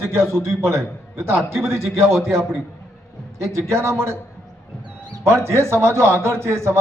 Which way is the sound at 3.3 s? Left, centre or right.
Right.